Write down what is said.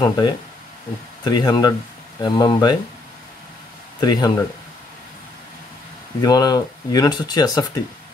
ఉంటాయి. 300 mm by 300. ఇది మన యూనిట్స్ వచ్చి SFT.